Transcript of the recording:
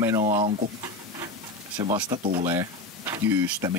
Menoa on, kun se vasta tuulee jyystäminen.